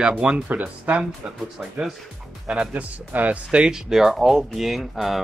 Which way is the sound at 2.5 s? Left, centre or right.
Right.